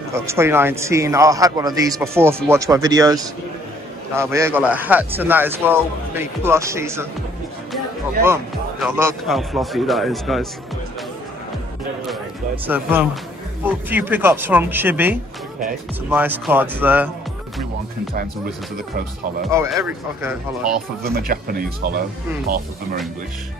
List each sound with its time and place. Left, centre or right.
0.1 s speech: centre
8.2 s speech: centre
12.6 s speech: centre
19.5 s speech: centre
21.0 s speech: right